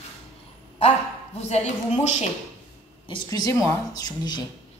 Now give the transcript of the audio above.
Ah, vous allez vous mocher. Excusez-moi, je suis obligée.